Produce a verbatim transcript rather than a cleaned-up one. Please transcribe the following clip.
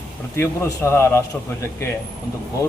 ಪ್ರತಿಯೊಬ್ಬರೂ ಸಹ ರಾಷ್ಟ್ರಧ್ವಜಕ್ಕೆ ಒಂದು ಗೌರವ.